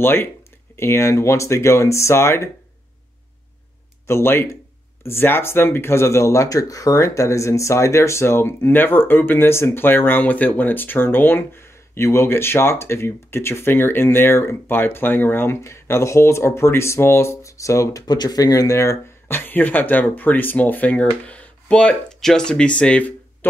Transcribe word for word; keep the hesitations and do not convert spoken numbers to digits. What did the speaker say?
Light, and once they go inside, the light zaps them because of the electric current that is inside there. So never open this and play around with it when it's turned on. You will get shocked if you get your finger in there by playing around. Now the holes are pretty small, so to put your finger in there, you'd have to have a pretty small finger. But just to be safe,